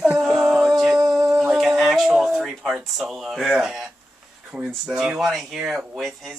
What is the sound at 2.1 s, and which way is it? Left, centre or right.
Speech, centre.